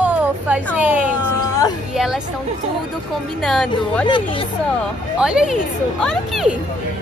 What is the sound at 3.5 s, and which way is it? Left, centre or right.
Speech, centre.